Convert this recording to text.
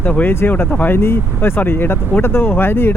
তো হয়েছে, ওটা তো হয়নি, ওই সরি, এটা তো ওটা তো হয়নি, এটা।